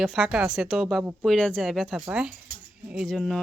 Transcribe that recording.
ফাঁকা আছে তো বাবু পইরা যায়, ব্যথা পায়, এই জন্য।